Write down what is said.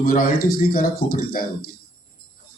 तुम्ही royalty free करा, खूप रील तयार होतील.